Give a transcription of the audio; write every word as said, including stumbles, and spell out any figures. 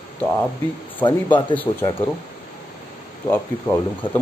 तो आप भी फ़नी बातें सोचा करो, तो आपकी प्रॉब्लम ख़त्म।